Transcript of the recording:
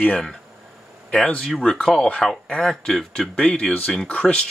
As you recall how active debate is in Christian